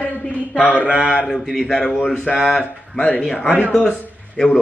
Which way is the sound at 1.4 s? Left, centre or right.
Centre.